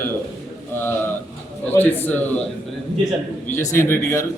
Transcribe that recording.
Justice విజయ్సేన్ Reddy గారు.